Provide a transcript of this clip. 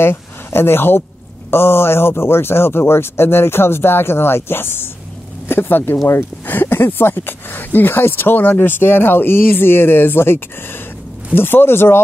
And they hope, oh, I hope it works, I hope it works. And then it comes back and they're like, yes, it fucking worked. It's like, you guys don't understand how easy it is. Like, the photos are